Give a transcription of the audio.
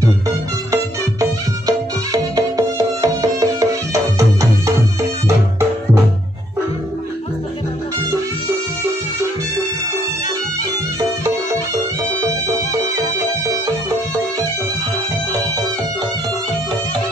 (no speech)